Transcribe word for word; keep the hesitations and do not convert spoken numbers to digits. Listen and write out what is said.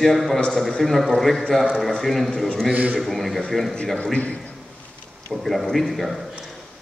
Para establecer una correcta relación entre los medios de comunicación y la política, porque la política.